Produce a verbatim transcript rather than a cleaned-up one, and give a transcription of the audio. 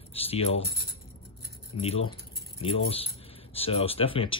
steel needle needles. So it's definitely a